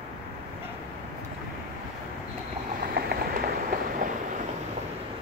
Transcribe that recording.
(no speech)